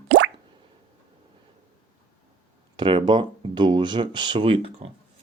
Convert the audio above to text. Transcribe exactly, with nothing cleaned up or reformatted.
Треба дуже швидко.